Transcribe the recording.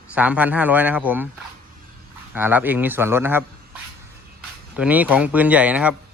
3,500นะครับผม รับเองมีส่วนลดนะครับ ตัวนี้ของปืนใหญ่นะครับ